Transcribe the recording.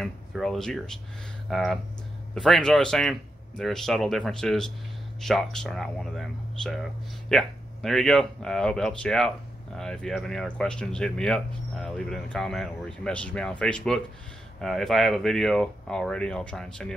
Through all those years. The frames are the same. There are subtle differences. Shocks are not one of them. So yeah, there you go. I hope it helps you out. If you have any other questions, hit me up. Leave it in the comment, or you can message me on Facebook. If I have a video already, I'll try and send you.